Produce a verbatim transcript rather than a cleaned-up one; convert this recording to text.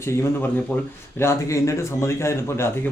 ചെയ്യുമെന്ന് പറഞ്ഞപ്പോൾ രാധിക എന്നിട്ട് സമ്മതിക്കാതിരുന്നപ്പോൾ രാധിക.